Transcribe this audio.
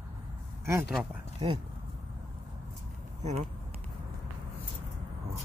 Ayan, tropa. Ayan. Ayan, oh.